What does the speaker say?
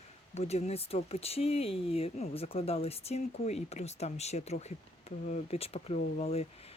Будівництво печі і, ну, закладали стінку, і плюс там ще трохи підшпакльовували.